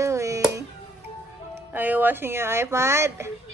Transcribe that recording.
Doing? Are you washing your iPad?